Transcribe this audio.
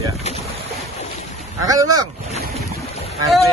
Ya. Angkat dulu, Bang.